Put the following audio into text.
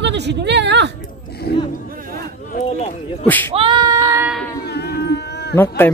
Nó cái.